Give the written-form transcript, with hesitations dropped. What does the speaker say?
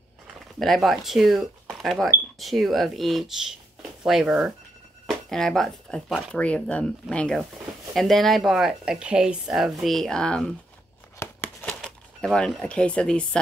But I bought two of each flavor, and I bought three of them mango. And then I bought a case of the, I bought a case of these.